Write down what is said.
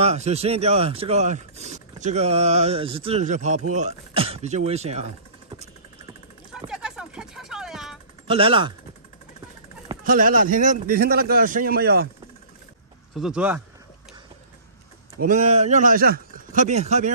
啊，小心一点啊！这个自行车爬坡比较危险啊。你说这个想开车上来呀？他来了，他来了，你听到那个声音没有？走走走啊！我们让他一下，靠边靠边。